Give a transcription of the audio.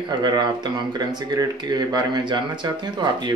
अगर आप तमाम करेंसी के रेट के बारे में जानना चाहते हैं तो आप ये।